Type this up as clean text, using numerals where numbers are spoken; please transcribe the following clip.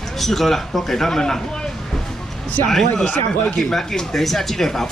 四个啦，都给他们啦。下回去，下回去。不要紧，等一下这个宝。